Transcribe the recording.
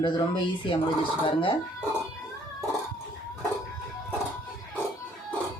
ரொம்ப ஈஸியாக முடிஞ்சிருச்சு பாருங்கள்.